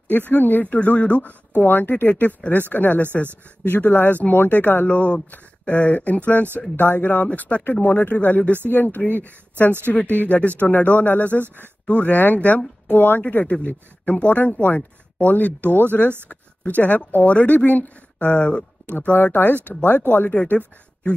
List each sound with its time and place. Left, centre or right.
0.1 s speech: left
4.8 s speech: left
11.4 s speech: right
11.8 s speech: left
19.1 s speech: left